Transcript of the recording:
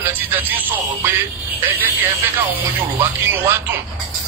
Lẹ́tí tẹ́tí ń sọ̀rọ̀ pé ẹ jẹ́ kí ẹ fẹ́ káwọn ọmọ Yorùbá kí inú wa dùn.